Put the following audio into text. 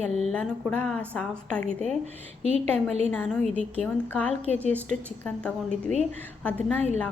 ಎಲ್ಲನೂ ಕೂಡ ಸಾಫ್ಟಾಗಿದೆ. ಈ ಟೈಮಲ್ಲಿ ನಾನು ಇದಕ್ಕೆ ಒಂದು 1/4 kgಯಷ್ಟು ಚಿಕನ್ ತೊಗೊಂಡಿದ್ವಿ, ಅದನ್ನು ಇಲ್ಲಿ.